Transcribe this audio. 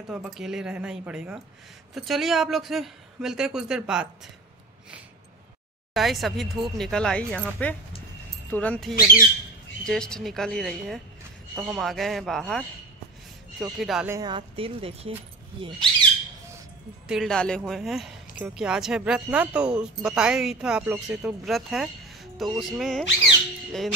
तो अब अकेले रहना ही पड़ेगा। तो चलिए आप लोग से मिलते हैं कुछ देर बाद। गाइस अभी धूप निकल आई यहाँ पे, तुरंत ही अभी जस्ट निकल ही रही है। तो हम आ गए हैं बाहर क्योंकि डाले हैं आज तिल। देखिए ये तिल डाले हुए हैं क्योंकि आज है व्रत ना, तो बताए ही था आप लोग से, तो व्रत है तो उसमें।